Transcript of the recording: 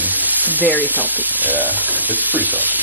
Very salty. Yeah, it's pretty salty.